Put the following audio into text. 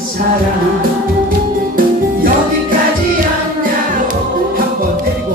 사랑 여기까지였냐고. 한번 때리고.